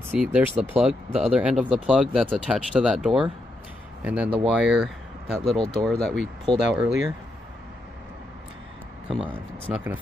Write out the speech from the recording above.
See, there's the plug, the other end of the plug that's attached to that door. And then the wire, that little door that we pulled out earlier. Come on, it's not gonna